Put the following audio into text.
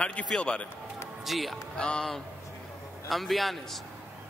How did you feel about it? Gee, I'm gonna be honest.